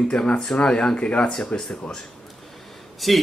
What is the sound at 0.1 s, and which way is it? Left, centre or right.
Speech, left.